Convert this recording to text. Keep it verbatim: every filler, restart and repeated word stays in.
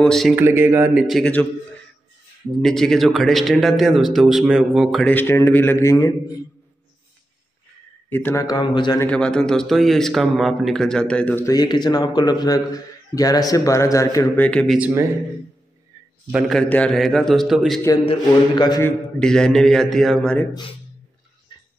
वो सिंक लगेगा। नीचे के जो नीचे के जो खड़े स्टैंड आते हैं दोस्तों, उसमें वो खड़े स्टैंड भी लगेंगे। इतना काम हो जाने के बाद में दोस्तों ये इसका माप निकल जाता है। दोस्तों ये किचन आपको लगभग ग्यारह से बारह हज़ार के रुपए के बीच में बनकर तैयार रहेगा। दोस्तों इसके अंदर और भी काफ़ी डिज़ाइनें भी आती है हमारे।